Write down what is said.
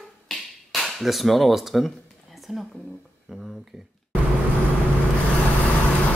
Lässt du mir auch noch was drin? Ja, ist doch noch genug. Ja, okay.